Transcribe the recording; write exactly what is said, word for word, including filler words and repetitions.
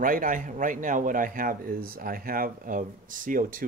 Right, I, right now what I have is I have a C O two.